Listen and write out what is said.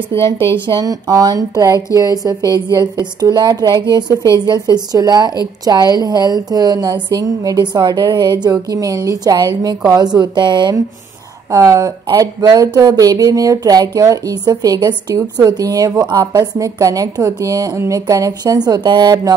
Presentation on tracheoesophageal fistula. Tracheoesophageal fistula एक child health nursing में disorder है जो कि मेनली चाइल्ड में कॉज होता है। At birth baby में जो ट्रैकिया और ईसोफेगस ट्यूब्स होती हैं वो आपस में कनेक्ट होती हैं, उनमें कनेक्शंस होता है।